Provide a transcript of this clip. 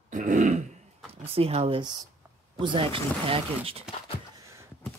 Let's see how this was actually packaged.